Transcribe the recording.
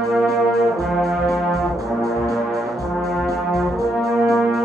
(no speech)